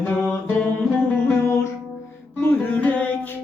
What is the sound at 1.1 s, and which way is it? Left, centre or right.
Music, left.